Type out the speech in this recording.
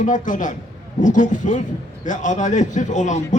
Kadar hukuksuz ve adaletsiz olan bu